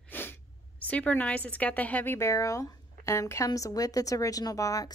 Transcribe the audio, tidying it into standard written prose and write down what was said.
Super nice. It's got the heavy barrel. Comes with its original box.